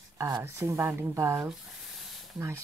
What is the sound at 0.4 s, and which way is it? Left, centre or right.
Speech, right.